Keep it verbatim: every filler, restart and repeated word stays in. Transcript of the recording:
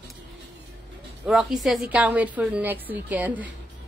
Rocky says he can't wait for next weekend.